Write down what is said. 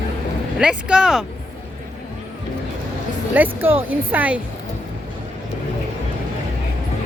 Let's go. Let's go inside.